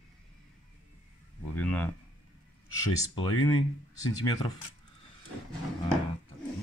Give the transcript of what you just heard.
Глубина 6,5 сантиметров.